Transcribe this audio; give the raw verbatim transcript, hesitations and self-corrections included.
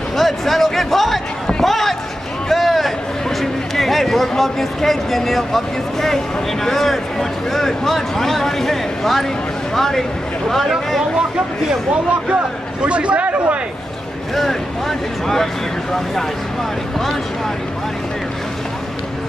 Good, settle, get punch! Punch! Good. Push him to the cage. Hey, work him up against the cage again, Neil. Up against the cage. Good. Good. Punch, punch. Body, body, head. Body, body, body, head. Wall walk up again. Wall walk up. Push his head away. Good. Punch. Body, body, Punch. Body, body there.